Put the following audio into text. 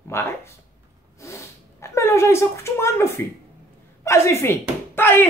Mas é melhor já ir se acostumando, meu filho. Mas enfim, tá aí.